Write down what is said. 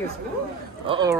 Uh-oh.